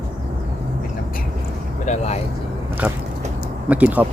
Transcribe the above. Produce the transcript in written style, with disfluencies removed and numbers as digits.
เป็นน้ำแข็ง ไม่ละลายจริง นะครับ มากินข้าว